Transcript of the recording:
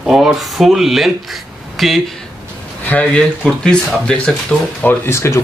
और full length की है ये कुर्तीज, आप देख सकते हो। और इसके जो